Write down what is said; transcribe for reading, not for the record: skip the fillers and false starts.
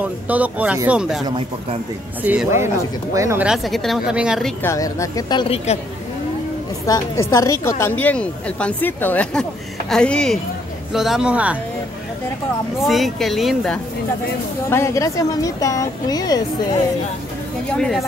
Todo corazón, ¿verdad? Eso es lo más importante. Así sí, bueno, gracias. Aquí tenemos también a Rica, ¿verdad? ¿Qué tal, Rica? Está rico también el pancito, ¿verdad? Ahí lo damos a... Sí, qué linda. Vaya, gracias, mamita. Cuídese. Cuídese.